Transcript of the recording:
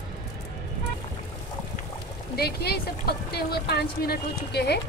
देखिए इसे पकते हुए 5 मिनट हो चुके हैं।